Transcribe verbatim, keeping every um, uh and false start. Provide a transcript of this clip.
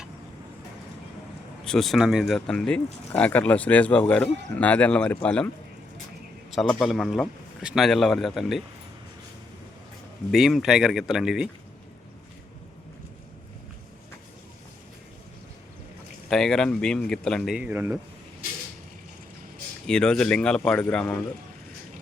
చూస్తున్న మీ జత అండి కాకర్ల సురేష్ బాబు గారు, నాదెండ్లవారిపాలెం, చల్లపల్లి మండలం, కృష్ణా జిల్లా వారి జత అండి. భీమ్ టైగర్ గిత్తలండి ఇవి. టైగర్ అండ్ భీమ్ గిత్తలండి ఈ రెండు. ఈరోజు లింగాలపాడు గ్రామంలో.